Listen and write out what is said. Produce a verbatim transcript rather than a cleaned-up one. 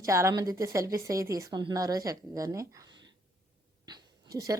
చాలామంది అయితే సెల్ఫీస్ అయ్యి తీసుకుంటున్నారు చక్కగానే. చూసారు.